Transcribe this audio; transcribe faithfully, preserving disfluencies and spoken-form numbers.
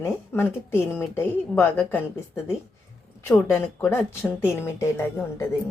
మనకి తేనె మిఠాయి బాగా కనిపిస్తుంది. చూడడానికి కూడా అచ్చం తేనె మిఠాయి లాగే ఉంటుంది.